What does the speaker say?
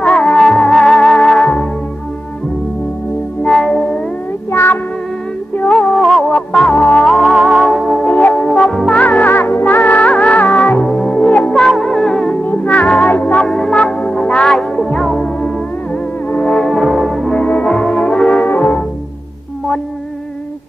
នៅចាំជួបបងទៀតពុំបានឡើយ ជាកុំនេះហើយសំឡប់ម្ដាយខ្ញុំមុន។